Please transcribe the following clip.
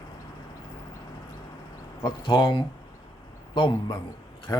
ฟักทองต้มบ้างแค